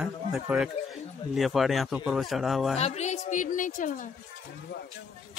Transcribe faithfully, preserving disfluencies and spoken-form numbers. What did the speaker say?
देखो एक लेपर्ड यहाँ पे ऊपर में चढ़ा हुआ है। स्पीड नहीं चलना।